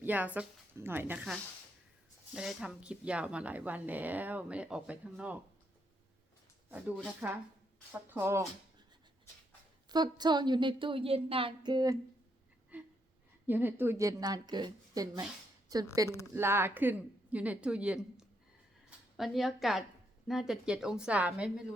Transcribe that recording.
ยาวสักหน่อยนะคะ ไม่ได้ทำคลิปยาวมาหลายวันแล้ว ไม่ได้ออกไปข้างนอก มาดูนะคะฟักทอง ฟักทองอยู่ในตู้เย็นนานเกิน อยู่ในตู้เย็นนานเกิน เห็นไหม จนเป็นราขึ้นอยู่ในตู้เย็น วันนี้อากาศน่าจะ7 องศาไหมไม่รู้